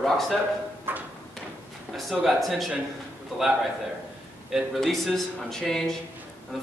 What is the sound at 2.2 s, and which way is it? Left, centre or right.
Speech, centre.